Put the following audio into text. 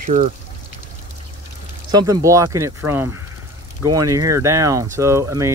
Something blocking it from going in here down. So, I mean,